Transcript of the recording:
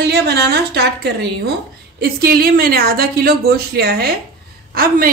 बनाना start कर रही हूँ। इसके लिए मैंने आधा किलो गोश्त लिया है। अब मैं